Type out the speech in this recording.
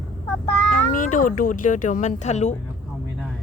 ป๊าป๊า เอามีดูดดูดเร็วเดี๋ยวมันทะลุ เข้าไม่ได้